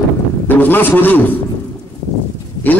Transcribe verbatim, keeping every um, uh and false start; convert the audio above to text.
De los más judíos. En